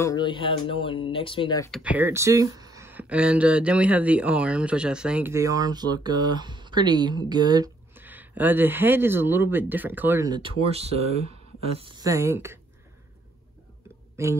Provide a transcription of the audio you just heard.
Don't really have no one next to me that I can compare it to. And then we have the arms, which I think the arms look pretty good. The head is a little bit different color than the torso, I think. And